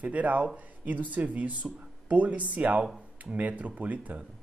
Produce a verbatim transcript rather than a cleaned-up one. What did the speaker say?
Federal e do Serviço Policial Metropolitano.